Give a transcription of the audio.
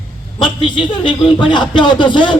मग तिची जर निर्घृणपणे हत्या होत असेल.